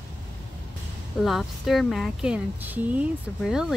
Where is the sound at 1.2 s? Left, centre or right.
Centre.